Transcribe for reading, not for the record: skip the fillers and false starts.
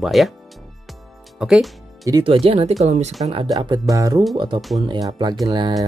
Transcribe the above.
Ya. Oke, jadi itu aja. Nanti kalau misalkan ada update baru ataupun ya plugin.